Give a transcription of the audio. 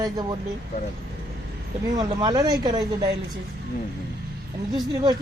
करायचं बोलले. करायचं. तर मी म्हणलं मला नाही करायचं डायलिसिस. आणि दुसरी गोष्ट.